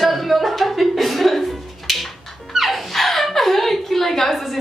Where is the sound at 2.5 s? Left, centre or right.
Centre.